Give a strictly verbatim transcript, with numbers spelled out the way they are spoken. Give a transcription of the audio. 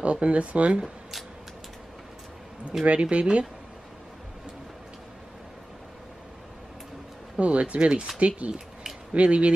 Open this one. You ready, baby? Oh, it's really sticky. Really, really.